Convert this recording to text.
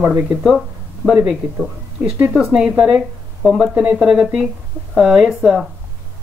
ಮಾಡಬೇಕಿತ್ತು, ಬರಿಬೇಕಿತ್ತು. ಇಷ್ಟಿತ್ತು ಸ್ನೇಹಿತರೆ 9ನೇ ತರಗತಿ. ಎಸ್.